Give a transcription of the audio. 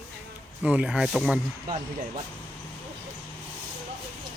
นู่นแหละหายตกมัน บ้านผู้ใหญ่วัด